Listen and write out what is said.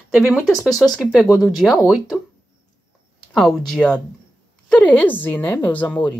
Teve muitas pessoas que pegou do dia 8 ao dia 13, né, meus amores?